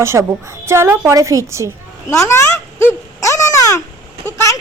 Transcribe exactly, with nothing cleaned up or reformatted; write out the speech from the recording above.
বসাবো। চলো পরে ফিরছি। না না, তুই এ না না, তুই কান।